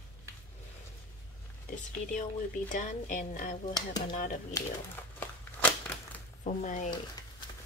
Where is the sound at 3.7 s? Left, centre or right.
Centre.